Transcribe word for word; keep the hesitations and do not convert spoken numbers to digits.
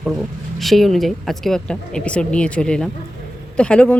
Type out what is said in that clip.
করব, সেই অনুযায়ী আজকেও একটা এপিসোড নিয়ে চলে এলাম। তো হ্যালো।